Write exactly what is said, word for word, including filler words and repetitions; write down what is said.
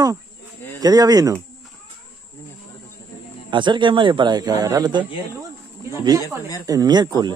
¿Qué día vino? Acérquese, María, para que agarrarle todo. El miércoles.